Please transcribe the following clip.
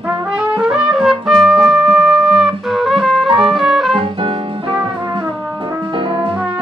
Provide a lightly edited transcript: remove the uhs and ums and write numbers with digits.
(no speech)